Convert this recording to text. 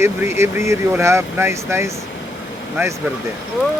Every year you will have nice, nice, nice birthday.